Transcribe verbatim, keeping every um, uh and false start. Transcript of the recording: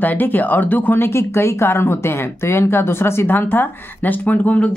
है, ठीक है, और दुख होने के कई कारण होते हैं। तो ये इनका दूसरा सिद्धांत था। नेक्स्ट पॉइंट को हम लोग।